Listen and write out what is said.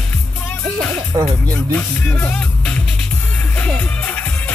Oh, I'm getting dizzy, dude.